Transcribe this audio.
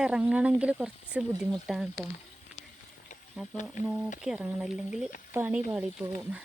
ഇറങ്ങണമെങ്കിൽ കുറച്ച് ബുദ്ധിമുട്ടാണ് കേട്ടോ. അപ്പോൾ നോക്കി ഇറങ്ങണം, ഇല്ലെങ്കിൽ പണി പാളിപ്പോവും.